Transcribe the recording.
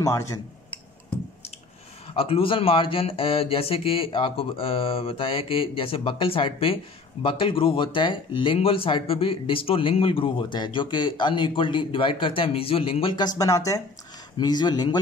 Margin. Occlusal margin जैसे कि आपको बताया कि जैसे बकल साइड पे बकल ग्रूव होता है, लिंगुअल साइड पे भी डिस्टोलिंगुअल ग्रूव होता है, जो कि अनइक्वल डिवाइड करते हैं, मीजियो लिंगुअल कस्प बनाते हैं, मीजियो लिंगुअल।